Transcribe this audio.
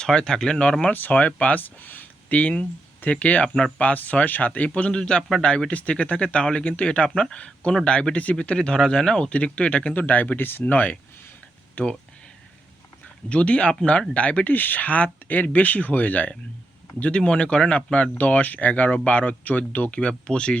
6 থাকলে, নর্মাল 6, 5, 3 থেকে আপনার 5, 6, 7 এই পর্যন্ত যদি আপনার ডায়াবেটিস থেকে থাকে, তাহলে কিন্তু এটা আপনার কোনো ডায়াবেটিসের ভিতরে ধরা যায় না, অতিরিক্ত এটা কিন্তু ডায়াবেটিস নয়। তো যদি আপনার ডায়াবেটিস 7 এর বেশি হয়ে যায়, যদি মনে করেন আপনার 10, 11, 12, 14 কিংবা 25।